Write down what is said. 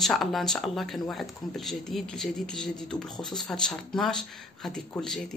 شاء الله ان شاء الله كنوعدكم بالجديد الجديد الجديد، وبالخصوص في هذا شهر 12 غادي يكون الجديد.